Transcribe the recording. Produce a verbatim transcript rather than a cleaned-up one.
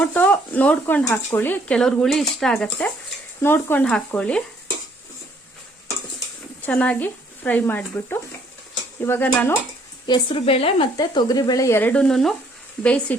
Tomato ನೋಡ್ಕೊಂಡು ಹಾಕ್ಕೊಳ್ಳಿ, ಕೆಲವ್ರಿಗೆ ಹುಳಿ ಇಷ್ಟ ಆಗತ್ತೆ, ನೋಡ್ಕೊಂಡು ಹಾಕ್ಕೊಳ್ಳಿ. ಚೆನ್ನಾಗಿ ಫ್ರೈ ಮಾಡಿಬಿಟ್ಟು ಇವಾಗ ನಾನು ಹೆಸರು ಬೇಳೆ ಮತ್ತು ತೊಗರಿಬೇಳೆ ಎರಡನ್ನೂ ಬೇಯಿಸಿ.